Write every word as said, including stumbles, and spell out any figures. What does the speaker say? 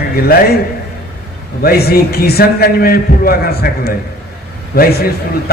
गेलै, वैसे ही किशनगंज में भी पुलवा घसकलै, वैसे सुल्तान।